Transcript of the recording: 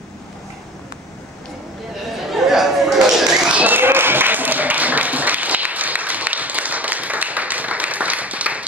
Yeah, that's pretty much it.